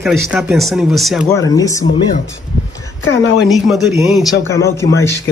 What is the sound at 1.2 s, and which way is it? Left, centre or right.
Speech, centre.